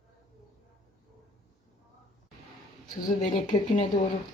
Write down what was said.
Tuzu böyle köküne doğru.